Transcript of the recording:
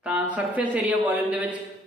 تاں surface area volume دے وچ۔